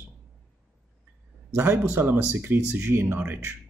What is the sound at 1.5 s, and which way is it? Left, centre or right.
Speech, right.